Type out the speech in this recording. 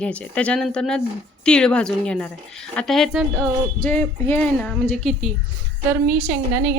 घ्यायचे. त्याच्यानंतर ना तीळ भाजून घेणार आहे. आता ह्याचं जे हे आहे ना, म्हणजे किती, तर मी शेंगदाणे.